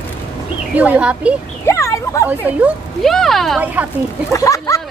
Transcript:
You happy? Yeah, I'm happy. Also you? Yeah. Why happy?